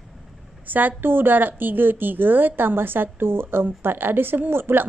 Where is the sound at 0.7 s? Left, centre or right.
Right.